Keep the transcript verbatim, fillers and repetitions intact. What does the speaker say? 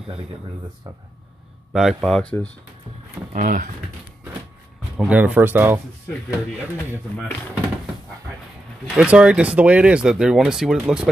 Gotta get rid of this stuff. Back boxes. Uh, Don't get in the first aisle. It's so dirty. Everything is a mess. I, I, It's all right. This is the way it is. That they want to see what it looks like.